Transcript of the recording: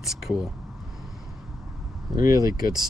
It's cool. Really good.